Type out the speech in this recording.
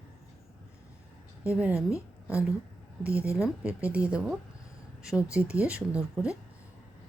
এবার আমি আলু দিয়ে দিলাম, পেঁপে দিয়ে দেবো, সবজি দিয়ে সুন্দর করে।